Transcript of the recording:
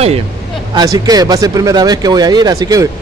Así que va a ser primera vez que voy a ir, así que